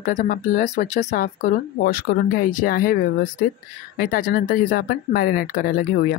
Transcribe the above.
प्रथम आपल्याला स्वच्छ साफ करून वॉश करून घ्यायची आहे व्यवस्थित आणि त्याच्यानंतर हिचा आपण मॅरिनेट करायला घेऊया.